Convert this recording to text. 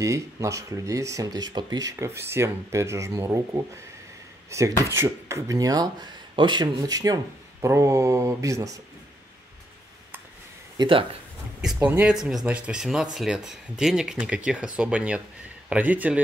Наших людей, 7 тысяч подписчиков. Всем, опять же, жму руку. Всех девчонок обнял. В общем, начнем про бизнес. Итак, исполняется мне, значит, 18 лет. Денег никаких особо нет. Родители